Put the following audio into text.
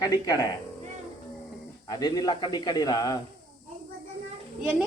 అక్కడిక్కడే అదేంది లక్కడిక్కడిరా? ఇవన్నీ.